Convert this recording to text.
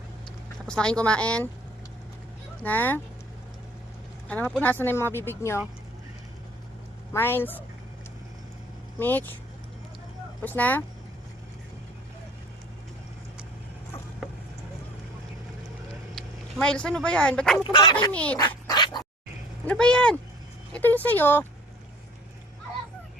Tapos na kayong kumain. Na? Ano, mapunasan na yung mga bibig nyo. Miles. Mitch. Tapos na? Miles, ano ba yan? Ba't mo punta kay Mitch? Ano ba yan? Ito yung sa'yo.